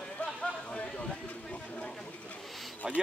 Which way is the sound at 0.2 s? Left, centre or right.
Left.